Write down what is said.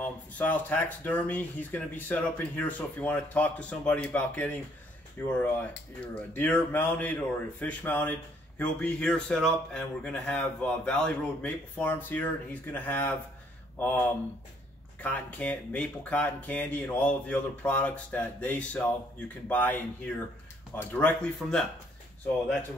Siles Taxidermy, he's going to be set up in here, so if you want to talk to somebody about getting your deer mounted or your fish mounted, he'll be here set up. And we're going to have Valley Road Maple Farms here, and he's going to have maple cotton candy and all of the other products that they sell you can buy in here directly from them. So that's a